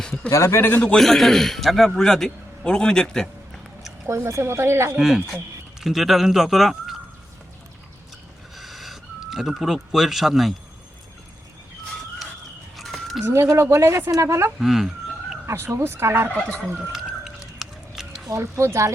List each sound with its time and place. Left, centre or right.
0.0 s a sound: centre
0.3 s a man's voice: left
0.9 s a man's voice: centre
4.0 s speech: right
4.9 s speech: centre
8.5 s a sound: centre
12.7 s a sound: centre
13.2 s a woman's voice: right
14.6 s chicken: centre
15.4 s speech: right
16.7 s a sound: centre
18.5 s speech: right